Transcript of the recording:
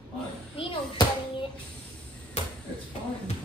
What? Mino's getting it. It's fine.